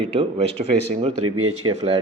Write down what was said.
West facing 3 BHK flat.